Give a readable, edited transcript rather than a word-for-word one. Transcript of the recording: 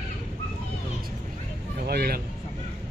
ಯಾವಾಗ ಇಳಲ್ಲ.